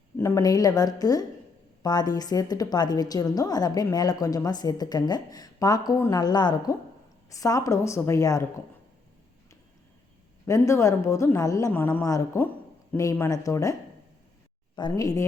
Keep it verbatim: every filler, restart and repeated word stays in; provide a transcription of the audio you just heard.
நம்ம நெய்யில் வறுத்து பாதி சேர்த்துட்டு பாதி வச்சுருந்தோம். அதை அப்படியே மேலே கொஞ்சமாக சேர்த்துக்கங்க. பார்க்கவும் நல்லாயிருக்கும், சாப்பிடவும் சுவையாக இருக்கும். வெந்து வரும்போதும் நல்ல மணமாக இருக்கும் நெய் மணத்தோட. பாருங்கள், இதே.